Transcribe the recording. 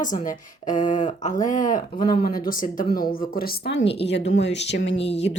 Але вона в мене досить давно у використанні, і я думаю, що мені її